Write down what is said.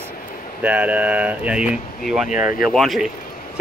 That you want your laundry.